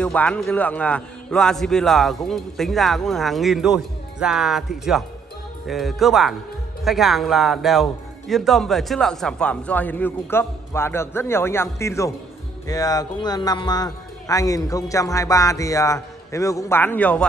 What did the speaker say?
Bán cái lượng loa JBL cũng tính ra cũng hàng nghìn đôi ra thị trường. Thì cơ bản khách hàng là đều yên tâm về chất lượng sản phẩm do Hiền Mưu cung cấp và được rất nhiều anh em tin dùng. Thì cũng năm 2023 thì Hiền Mưu cũng bán nhiều vậy.